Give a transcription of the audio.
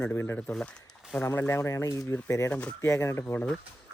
വീടിന്റെ അടുത്തുള്ള. അപ്പോൾ നമ്മളെല്ലാം കൂടെയാണ് ഈ വീട് പെരേടം വൃത്തിയാക്കാനായിട്ട് പോകുന്നത്.